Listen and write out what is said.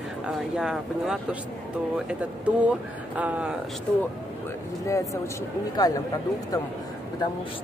Я поняла то, что это то, что является очень уникальным продуктом, потому что